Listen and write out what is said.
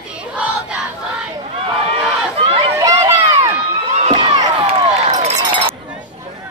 Hold that line. Get him!